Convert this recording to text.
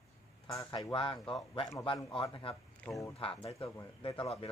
ถ้าใครว่างก็แวะมาบ้านลุงออสนะครับ โทรถามได้เสมอได้ตลอดเวลา